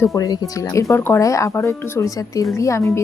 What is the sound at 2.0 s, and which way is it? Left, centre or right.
Speech, left.